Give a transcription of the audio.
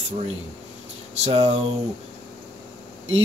3. So